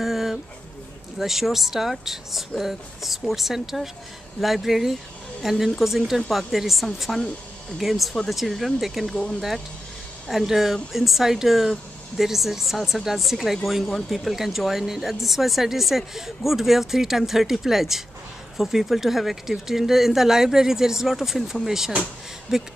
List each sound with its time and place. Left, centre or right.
0.0 s a sound: centre
1.1 s speech: centre
9.1 s speech: centre
10.2 s speech: centre